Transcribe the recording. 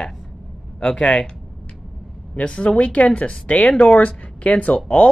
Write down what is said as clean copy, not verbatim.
Okay? This is a weekend to stay indoors, cancel all